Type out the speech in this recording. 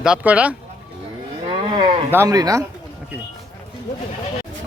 দাঁত কয়টা? দামরি না নাকি?